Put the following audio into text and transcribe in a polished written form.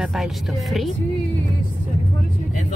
Πάλι στο free.